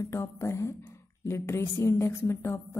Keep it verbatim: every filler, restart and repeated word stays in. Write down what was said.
Top पर है, literacy index में टॉप पर।